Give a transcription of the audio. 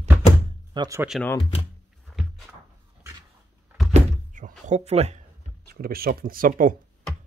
Not switching on. So hopefully it's going to be something simple.